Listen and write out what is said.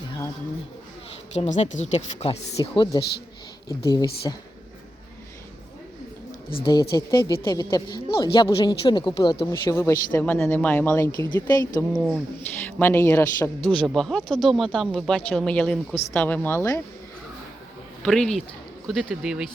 Гарні. Прямо, знаєте, тут як в казці ходиш і дивишся. Здається, і тебі, і тебі, і тебі. Ну, я б уже нічого не купила, тому що, вибачте, в мене немає маленьких дітей, тому в мене іграшок дуже багато вдома там, ви бачили, ми ялинку ставимо, але. Привіт! Куди ти дивишся?